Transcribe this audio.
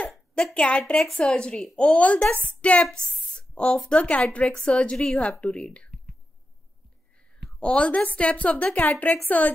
The cataract surgery. All the steps of the cataract surgery you have to read. All the steps of the cataract surgery.